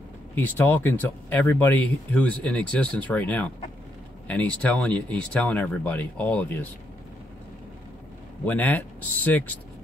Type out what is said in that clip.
He's talking to everybody who's in existence right now. And he's telling you, he's telling everybody, all of you, when that sixth